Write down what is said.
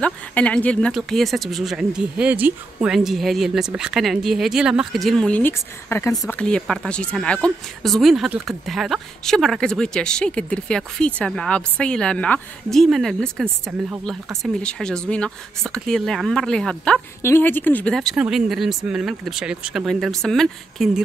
أنا عندي البنات القياسات بجوج، عندي هادي وعندي هادي البنات. بالحق أنا عندي هادي la marque ديال مولينيكس، راه كنسبق ليا بارطاجيتها معكم. زوين هاد القد هذا، شي مرة كتبغي تعشي كدير فيها كفيته مع بصيله مع، ديما أنا البنات كنستعملها والله القسم الا شي حاجة زوينة صدقت لي الله يعمر ليها الدار. يعني هادي كنجبدها فاش كنبغي ندير المسمن، ما نكذبش عليكم، فاش كنبغي ندير المسمن كندير.